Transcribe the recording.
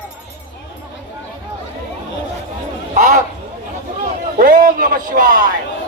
ఓం నమ శివాయ.